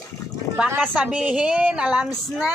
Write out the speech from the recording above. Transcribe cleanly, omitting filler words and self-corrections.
Baka sabihin, alams na.